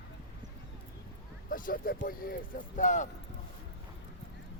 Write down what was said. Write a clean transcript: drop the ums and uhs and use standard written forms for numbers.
Та що ти боїшся, Став?